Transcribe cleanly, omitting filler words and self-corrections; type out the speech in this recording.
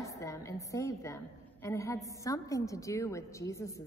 Them and save them. And it had something to do with Jesus'